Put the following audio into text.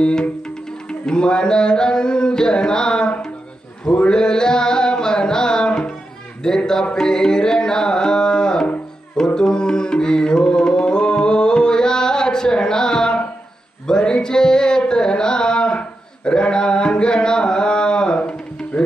मनरंजना फुलल्या मना देता प्रेरणा, हो तुंबी हो या क्षणा भरी चेतना रणांगणा.